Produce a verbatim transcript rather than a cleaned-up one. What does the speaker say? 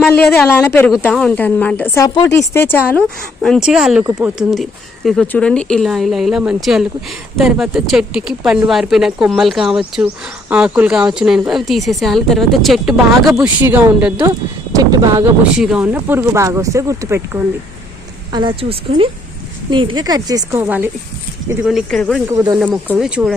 మళ్ళీ అది అలానే పెరుగుతూ ఉంటాయి అన్నమాట. సపోర్ట్ ఇస్తే చాలు, మంచిగా అల్లుకుపోతుంది. ఇదిగో చూడండి, ఇలా ఇలా ఇలా మంచిగా అల్లుకు. తర్వాత చెట్టుకి పండు వారిపోయిన కొమ్మలు కావచ్చు, ఆకులు కావచ్చు, నేను అవి తీసేసేయాలి. తర్వాత చెట్టు బాగా బుషిగా ఉండొద్దు. చెట్టు బాగా బుషిగా ఉన్న పురుగు బాగా వస్తే గుర్తుపెట్టుకోండి. అలా చూసుకొని నీట్గా కట్ చేసుకోవాలి. ఇదిగోండి, ఇక్కడ కూడా ఇంకొక దొండ మొక్క ఉంది చూడండి.